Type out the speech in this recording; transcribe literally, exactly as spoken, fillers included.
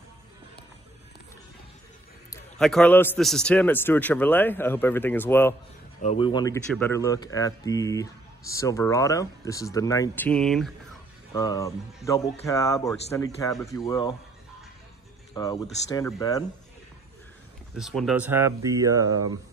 Hi Carlos, this is Tim at Stewart Chevrolet. I hope everything is well. Uh, we want to get you a better look at the Silverado. This is the nineteen um, double cab or extended cab, if you will, uh, with the standard bed. This one does have the um,